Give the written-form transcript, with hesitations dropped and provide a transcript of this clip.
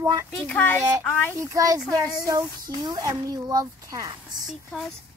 Want to be it because they're so cute and we love cats. Because.